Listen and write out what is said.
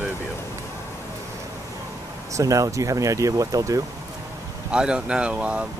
Move you. So now, do you have any idea of what they'll do? I don't know.